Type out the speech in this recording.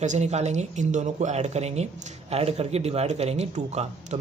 कैसे निकालेंगे, इन दोनों को ऐड करेंगे, ऐड करके डिवाइड करेंगे 2 का। तो।